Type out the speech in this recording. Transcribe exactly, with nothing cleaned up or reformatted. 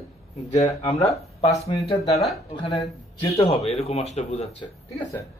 যে আমরা পাঁচ মিনিটের দ্বারা ওখানে যেতে হবে, এরকম আসলে বোঝাচ্ছে, ঠিক আছে?